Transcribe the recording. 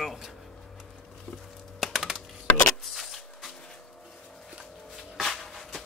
Out. So it's